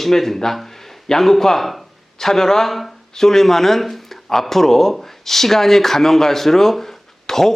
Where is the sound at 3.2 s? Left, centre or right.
Centre.